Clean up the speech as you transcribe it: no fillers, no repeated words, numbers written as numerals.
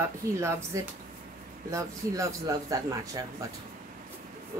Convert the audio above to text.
He loves it. He loves that matcha, but.